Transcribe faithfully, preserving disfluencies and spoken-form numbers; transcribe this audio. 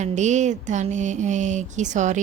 అండి, దానికి సారీ.